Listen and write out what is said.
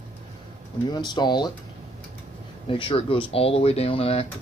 When you install it, make sure it goes all the way down and